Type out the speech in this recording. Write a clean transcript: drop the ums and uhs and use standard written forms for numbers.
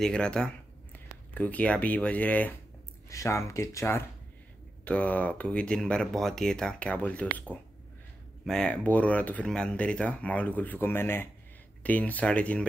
देख रहा था, क्योंकि अभी बज रहे शाम के 4, तो क्योंकि दिन भर बहुत ये था, क्या बोलते उसको, मैं बोर हो रहा तो फिर मैं अंदर ही था। मामूली कुल्फ़ी को मैंने 3 3:30।